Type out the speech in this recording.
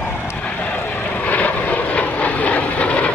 (no speech)